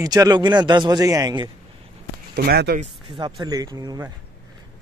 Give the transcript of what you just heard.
Teacher लोग भी ना 10 बजे ही आएंगे, तो मैं तो इस हिसाब से लेट नहीं हूँ मैं।